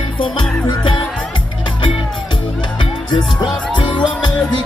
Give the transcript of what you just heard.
From Africa, just brought to America.